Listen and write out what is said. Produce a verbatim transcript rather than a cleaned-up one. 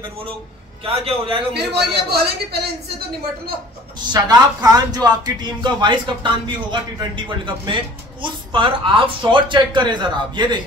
फिर वो लोग क्या क्या हो जाएगा। फिर वो ये बोलेंगे पहले इनसे तो निपट लो। शादाब खान जो आपकी टीम का वाइस कप्तान भी होगा T twenty world cup में, उस पर आप शॉट चेक करें जरा, आप ये देखें।